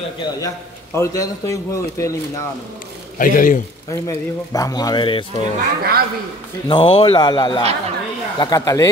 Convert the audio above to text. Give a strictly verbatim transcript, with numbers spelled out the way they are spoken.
Queda ya. Ahorita ya no estoy en juego y estoy eliminado, ¿no? Ahí te dijo. Ahí me dijo. Vamos a ver eso. No, la, la, la, la Cataleya.